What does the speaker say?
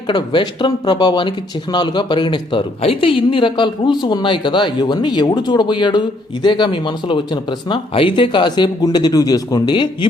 ఇక్కడ వెస్ట్రన్ ప్రభావానికి చిహ్నాలుగా పరిగణిస్తారు. అయితే ఇన్ని రకాల రూల్స్ ఉన్నాయి కదా, ఇవన్నీ ఎవడు చూడబోయాడు? ఇదేగా మీ మనసులో వచ్చిన ప్రశ్న. అయితే కాసేపు గుండె దిటువు చేసుకోండి.